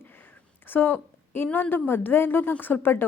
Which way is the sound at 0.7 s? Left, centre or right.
Left.